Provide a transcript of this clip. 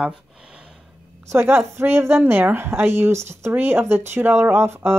So I got 3 of them there. I used 3 of the $2 off of